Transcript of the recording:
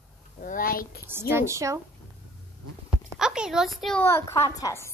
Like stunt show? Okay, let's do a contest.